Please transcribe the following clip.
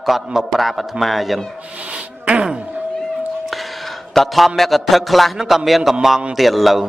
គាត់មកប្រាប់អាត្មាអញ្ចឹង តធម្មកថាខ្លះហ្នឹងក៏មានកំងទៀតឥឡូវ។